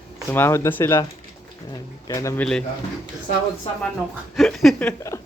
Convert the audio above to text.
Sumahod na sila. Ayan, kaya namili. Sahod sa manok.